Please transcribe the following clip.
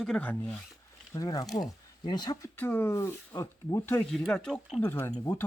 변속기는 같네요. 변속기는 같고 얘는 샤프트 모터의 길이가 조금 더 좋아졌네요. 모터.